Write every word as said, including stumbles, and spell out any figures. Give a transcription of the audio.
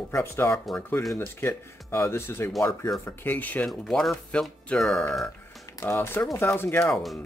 Prep stock were included in this kit. Uh, this is a water purification water filter, uh, several thousand gallons.